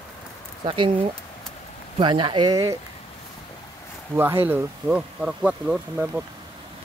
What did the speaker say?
Saking banyake buahe, lur. Oh, ora kuat, lur, sampai.